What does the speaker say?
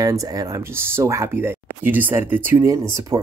And I'm just so happy that you decided to tune in and support.